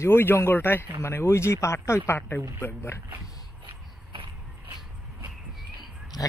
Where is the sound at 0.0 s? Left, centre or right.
Left.